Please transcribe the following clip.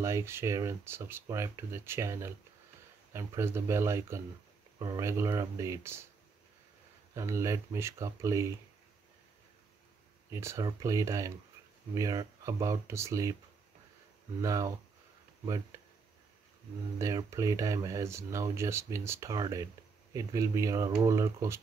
Like, share and subscribe to the channel and press the bell icon for regular updates. And let Mishka play. It's her playtime. We are about to sleep now, but their playtime has now just been started. It will be a roller coaster.